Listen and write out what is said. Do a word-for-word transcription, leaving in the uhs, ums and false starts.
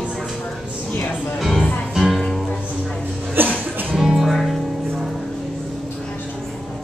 Yeah.